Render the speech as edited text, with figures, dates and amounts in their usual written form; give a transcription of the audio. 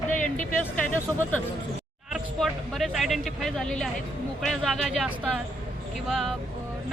NDPS कायद्यासोबतच dark spot बरेच identify झालेले आहेत. मोकळ्या जागा ज्या असतात किंवा.